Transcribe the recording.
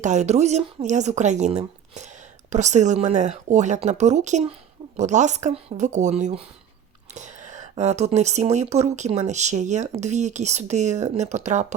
Вітаю, друзі! Я з України. Просили мене огляд на перуки. Будь ласка, виконую. Тут не всі мої перуки, в мене ще є дві, які сюди не потрапили.